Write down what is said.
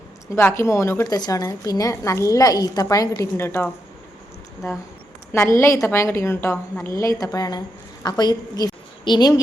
ബാക്കി മോനൊക്കെ എടുത്ത് വെച്ചാണ്. പിന്നെ നല്ല ഈത്തപ്പഴം കിട്ടിയിട്ടുണ്ട് കേട്ടോ. ഇതാ നല്ല ഈത്തപ്പഴം കിട്ടിയിട്ടുണ്ട് കേട്ടോ. നല്ല ഈത്തപ്പഴമാണ്. അപ്പോൾ ഈ ഗിഫ്റ്റ് ഇനിയും.